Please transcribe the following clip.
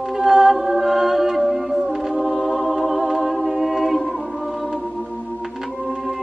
D'avoir du soleil.